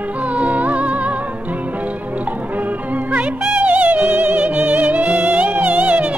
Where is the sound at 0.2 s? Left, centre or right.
Right.